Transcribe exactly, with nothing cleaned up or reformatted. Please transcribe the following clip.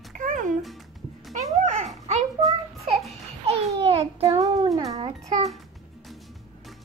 Come. I want, I want a donut.